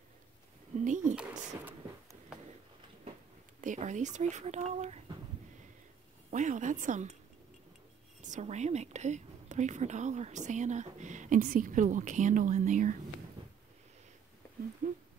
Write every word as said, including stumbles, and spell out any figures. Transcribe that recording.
Neat. They, are these three for a dollar? Wow, that's some ceramic too. Three for a dollar. Santa. And see, you can put a little candle in there. Mm-hmm.